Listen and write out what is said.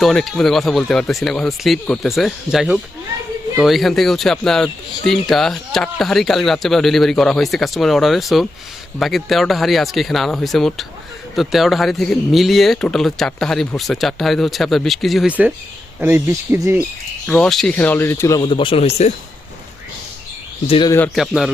তো অনেক ঠিকমতো কথা বলতে পারতেছি না, কথা স্লিপ করতেছে। যাই হোক, তো এখান থেকে হচ্ছে আপনার 3টা 4টা হাঁড়ি কালকে রাত্রেবেলা ডেলিভারি করা হয়েছে কাস্টমারের অর্ডারে। সো বাকি 13টা হাঁড়ি আজকে এখানে আনা হয়েছে মোট। তো 13টা হাঁড়ি থেকে মিলিয়ে টোটাল হচ্ছে 4টা হাঁড়ি ভরছে। 4টা হাঁড়িতে হচ্ছে আপনার 20 কেজি হয়েছে। আর এই 20 কেজি রসই এখানে অলরেডি চুলার মধ্যে বসানো হয়েছে, যেটা দিয়ে আর কি আপনার।